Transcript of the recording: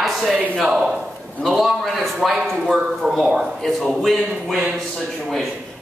I say no. In the long run, it's right to work for more. It's a win-win situation.